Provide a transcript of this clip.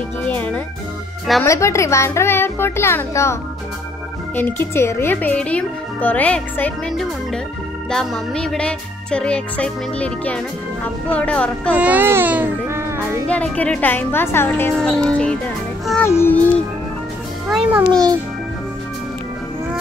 ഇരിക്കുകയാണ്. നമ്മളിപ്പോ ട്രിവാൻഡ്രം എയർപോർട്ടിലാണ് കേട്ടോ. എനിക്ക് ചെറിയ പേടിയും കുറേ എക്സൈറ്റ്മെന്റും ഉണ്ട്. ദാ മമ്മി ഇവിടെ ചെറിയ എക്സൈറ്റ്മെന്റിലിരിക്കുകയാണ്. അപ്പോൾ അവിടെ ഉറക്കമൊക്കെ വന്നിരിക്കുന്നുണ്ട്. അതിന്റെ ഇടയ്ക്കൊരു ടൈം പാസ് ആവട്ടെ എന്ന് പറഞ്ഞ് ചെയ്തതാണ്. Hi mummy.